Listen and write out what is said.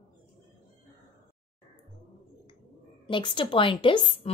Next point is